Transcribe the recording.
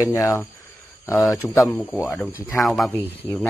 Trên trung tâm của đồng chí Thao Ba Vì thì hôm nay.